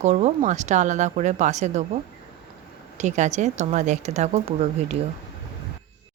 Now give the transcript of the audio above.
করব, মাছটা আলাদা করে পাশে দেবো। ঠিক আছে, তোমরা দেখতে থাকো পুরো ভিডিও।